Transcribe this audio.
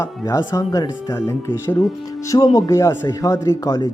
ವ್ಯಾಸಂಗ ನಡೆಸಿದ ಲಂಕೇಶರು ಶಿವಮೊಗ್ಗೆಯ ಸಹ್ಯಾದ್ರಿ ಕಾಲೇಜು.